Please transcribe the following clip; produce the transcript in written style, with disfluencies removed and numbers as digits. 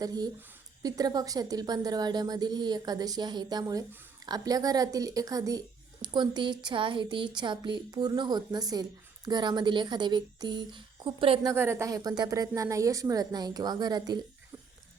तर ही पितृपक्षातील पंधरवाड्यामधील ही एकादशी आहे. त्यामुळे आपल्या घरातील एखादी कोणती इच्छा आहे ती इच्छा आपली पूर्ण होत नसेल, घरामधील एखाद्या व्यक्ती खूप प्रयत्न करत आहे पण त्या प्रयत्नांना यश मिळत नाही किंवा घरातील.